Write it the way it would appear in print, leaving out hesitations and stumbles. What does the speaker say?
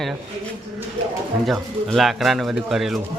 જો લાકડાને બધું કરેલું.